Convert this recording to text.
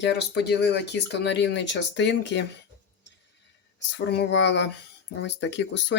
Я розподілила тісто на рівні частинки, сформувала ось такі кусочки.